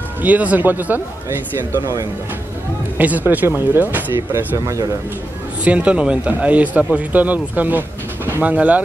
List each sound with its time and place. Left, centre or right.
0.2 s speech: centre
3.0 s speech: right
4.3 s speech: right
5.6 s speech: centre